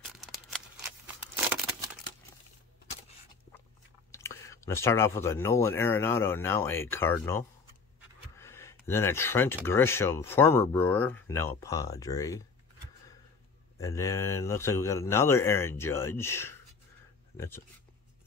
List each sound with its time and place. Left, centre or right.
4.1 s speech: centre
13.7 s speech: centre